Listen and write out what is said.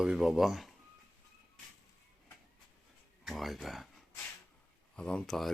Bir baba. Vay be. Adam tarih.